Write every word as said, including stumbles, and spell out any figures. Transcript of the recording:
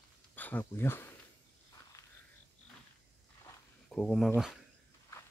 파고요. 고구마가.